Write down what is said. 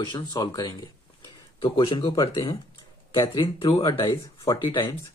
Question solve करेंगे। तो question को पढ़ते हैं। Catherine threw a dice 40 times.